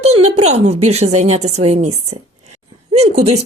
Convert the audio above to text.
Антон не прагнув більше зайняти своє місце. Він кудись